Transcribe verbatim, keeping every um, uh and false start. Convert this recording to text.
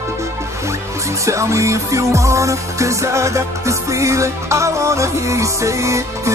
So tell me if you wanna, cause I got this feeling. I wanna hear you say it.